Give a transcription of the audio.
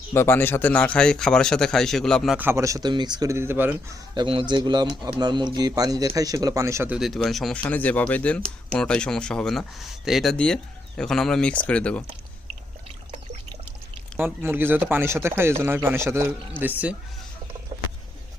বা পানির সাথে না খাই, খাবারের সাথে খাই, সেগুলো আপনার খাবারের সাথে মিক্স করে দিতে পারেন। এবং যেগুলো আপনার মুরগি পানি দিয়ে খায় সেগুলো পানির সাথেও দিতে পারেন, সমস্যা নেই, যেভাবেই দেন কোনোটাই সমস্যা হবে না। তো এটা দিয়ে এখন আমরা মিক্স করে দেবো। আমার মুরগি যেহেতু পানির সাথে খায়, এই জন্য আমি পানির সাথে দিচ্ছি।